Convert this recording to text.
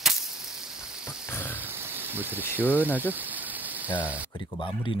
탁탁 물소리 시원하죠? 자, 그리고 마무리는.